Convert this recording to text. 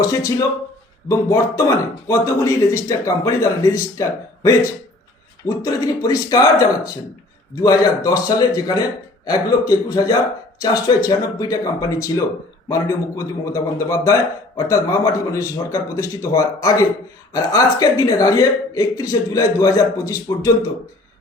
ছিল এবং বর্তমানে কতগুলি রেজিস্টার কোম্পানি দ্বারা রেজিস্টার হয়েছে? উত্তরে তিনি পরিষ্কার জানাচ্ছেন, 2010 সালে যেখানে 1,21,496টা কোম্পানি ছিল মাননীয় মুখ্যমন্ত্রী মমতা বন্দ্যোপাধ্যায়, অর্থাৎ মা মাটি মানুষের সরকার প্রতিষ্ঠিত হওয়ার আগে, আর আজকের দিনে দাঁড়িয়ে 31শে জুলাই 2025 পর্যন্ত।